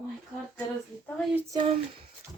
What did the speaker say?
Ой, карти розлітаються.